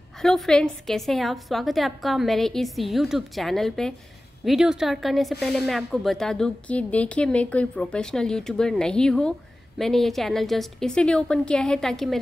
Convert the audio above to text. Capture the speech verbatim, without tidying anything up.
Hello friends, कैसे हैं आप? स्वागत है आपका मेरे इस यूट्यूब चैनल पे। वीडियो स्टार्ट करने से पहले मैं आपको बता दूं कि देखिए, मैं कोई प्रोफेशनल यूट्यूबर नहीं हूं। मैंने ये चैनल जस्ट इसीलिए ओपन किया है ताकि मेरे।